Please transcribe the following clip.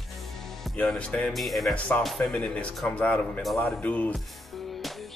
You understand me? And that soft feminineness comes out of them. And a lot of dudes,